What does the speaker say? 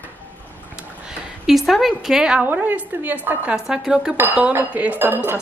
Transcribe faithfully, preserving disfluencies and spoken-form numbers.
Y ¿saben qué? Ahora este día esta casa, creo que por todo lo que estamos haciendo,